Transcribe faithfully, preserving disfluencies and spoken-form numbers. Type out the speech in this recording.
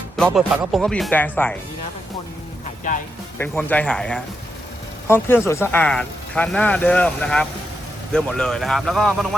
เราเปิดฝากระโปรงก็บีบแตรใส่ ดีนะเป็นคนหายใจ เป็นคนใจหายฮะ ห้องเครื่องสวยสะอาดคันหน้าเดิมนะครับ เดิมหมดเลยนะครับ แล้วก็มาตรง